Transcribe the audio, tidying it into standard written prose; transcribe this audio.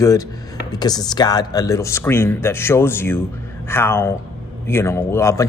Good because it's got a little screen that shows you how, you know, a bunch.